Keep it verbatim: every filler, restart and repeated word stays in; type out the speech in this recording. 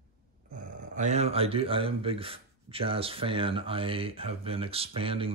Uh, I am, I do, I am a big jazz fan. I have been expanding.